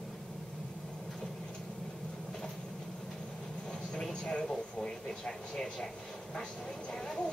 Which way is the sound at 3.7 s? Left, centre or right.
Centre.